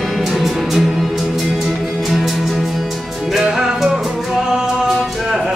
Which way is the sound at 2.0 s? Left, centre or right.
Centre.